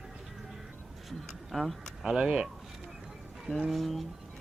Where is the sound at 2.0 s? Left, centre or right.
Centre.